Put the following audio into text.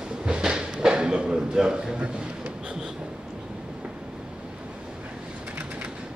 Jap.